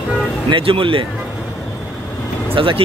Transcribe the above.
ন্যায্য মূল্যে। চাচা কি?